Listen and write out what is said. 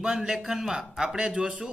નિબંધ લેખનમાં આપણે જોશું.